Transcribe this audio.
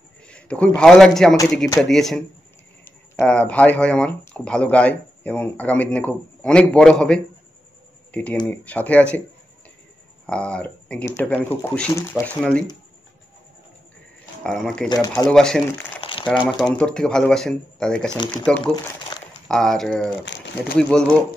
তো খুবই ভালো লাগছে আমাকে যে গিফটটা দিয়েছেন। ভাই হয় আমার, খুব ভালো গায় এবং আগামী দিনে খুব অনেক বড় হবে। টিটি আমি সাথে আছে। আর গিফটটা পেয়ে আমি খুব খুশি পার্সোনালি। আর আমাকে যারা ভালোবাসেন, তারা আমাকে অন্তর থেকে ভালোবাসেন, তাদের কাছে আমি কৃতজ্ঞ। আর এটুকুই বলবো।